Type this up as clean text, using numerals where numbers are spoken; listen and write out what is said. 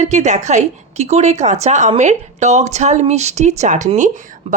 দেখাই কি করে কাঁচা আমের টক ঝাল মিষ্টি চাটনি।